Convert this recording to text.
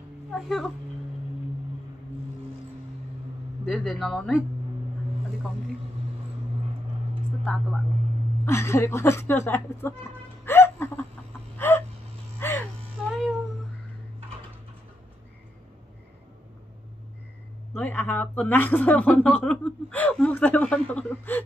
आयो, धेरै धेरै नलाउनु है, अलिक कम्ती। यस्तो तातो भएको आँखाले कतातिर लागेको छ। आयो ल, आँखा नाक चाहिँ बन्द गरौँ, मुख चाहिँ बन्द गरौँ।